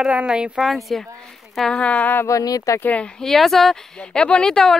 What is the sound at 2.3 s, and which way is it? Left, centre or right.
Speech, left.